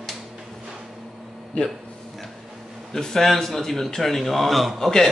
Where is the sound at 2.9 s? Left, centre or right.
Centre.